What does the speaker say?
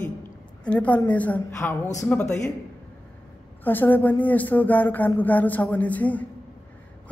नेपाल में सर। हाँ, वो उसमें बताइए। कसैलाई पनि यस्तो गाह्रो, कानको गाह्रो छ भने चाहिँ।